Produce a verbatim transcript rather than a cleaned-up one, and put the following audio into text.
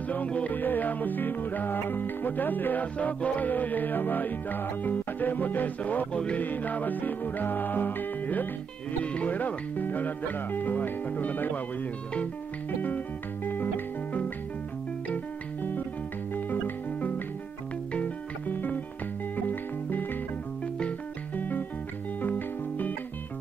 Muzungu ye yamusibula, Mutesa yasooka oyo ye yabayita, ate Mutesa owokubiri n'abasibula. Mweraba ddala ddala. Katonda naye wa buyinza.